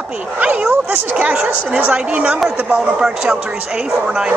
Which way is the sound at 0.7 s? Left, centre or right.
Right.